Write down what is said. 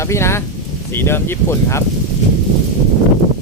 นะพี่นะ สีเดิมญี่ปุ่นครับ